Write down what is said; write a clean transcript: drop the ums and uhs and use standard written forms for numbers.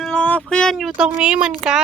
รอเพื่อนอยู่ตรงนี้เหมือนกัน